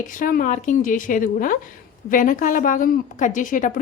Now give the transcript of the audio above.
Extra marking చేసేది కూడా వెనకాల భాగం కట్ చేసేటప్పుడు.